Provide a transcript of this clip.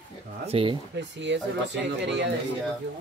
Sí. Pues sí, eso es lo que quería decir.